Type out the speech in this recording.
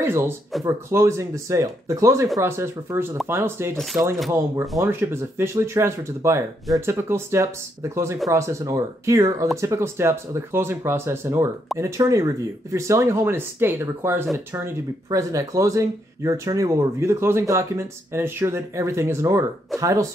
Appraisals before closing the sale. The closing process refers to the final stage of selling a home where ownership is officially transferred to the buyer. There are typical steps of the closing process in order. Here are the typical steps of the closing process in order. An attorney review. If you're selling a home in a state that requires an attorney to be present at closing, your attorney will review the closing documents and ensure that everything is in order. Title